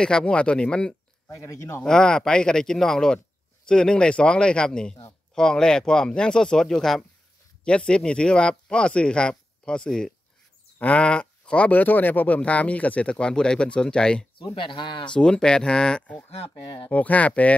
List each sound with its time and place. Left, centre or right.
0.0 s speech: centre
1.3 s speech: left
1.9 s speech: centre
7.6 s speech: centre
10.8 s speech: left
12.4 s speech: left
16.9 s speech: left